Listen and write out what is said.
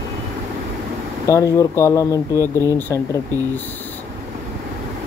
Turn your column into a green centerpiece.